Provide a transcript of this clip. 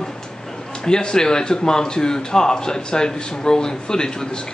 Yesterday when I took Mom to Tops, I decided to do some rolling footage with this.